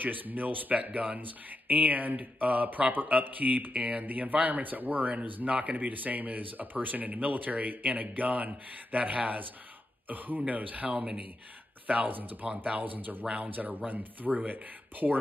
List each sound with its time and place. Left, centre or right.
0.0 s speech: right
11.0 s speech: right
12.7 s speech: right